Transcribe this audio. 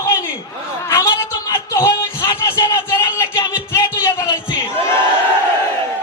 হয়নি। আমারে তো মারতে হয় ওই খাটা সেরা জেরার লাগে আমি থ্রেট হইয়া দাঁড়াইছি।